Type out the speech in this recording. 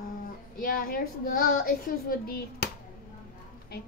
Yeah, here's the issues with the.